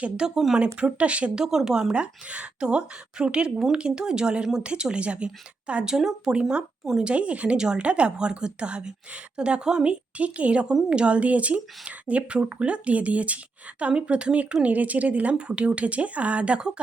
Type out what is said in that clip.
মানে ফ্রুটটা সেদ্ধ করব আমরা, তো ফ্রুটের গুণ কিন্তু জলের মধ্যে চলে যাবে। তার জন্য পরিমাপ অনুযায়ী এখানে জলটা ব্যবহার করতে হবে। তো দেখো আমি ঠিক এইরকম জল দিয়েছি, দিয়ে ফ্রুটগুলো দিয়ে দিয়েছি। তো আমি প্রথমে একটু নেড়ে চেড়ে দিলাম, ফুটে উঠেছে। আর দেখো।